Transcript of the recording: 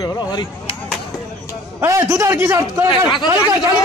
એ ધુતાડ કિસાર ચાલુ કર, ચાલુ.